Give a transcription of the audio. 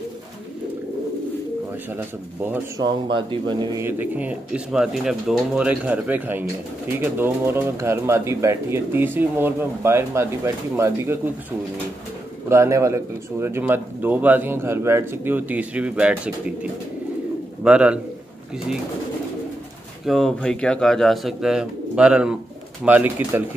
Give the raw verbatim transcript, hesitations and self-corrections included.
माशाल्लाह से बहुत स्ट्रॉन्ग मादी बनी हुई है। देखें, इस मादी ने अब दो मोहरें घर पे खाई हैं, ठीक है। दो मोहरों में घर मादी बैठी है, तीसरी मोहर में बाहर मादी बैठी। मादी का कोई कसूर नहीं, उड़ाने वाले का कसूर है। जो मादी दो बाजियाँ घर बैठ सकती है, वो तीसरी भी बैठ सकती थी। बहरहाल किसी को भाई क्या कहा जा सकता है, बहरहाल मालिक की तलखी।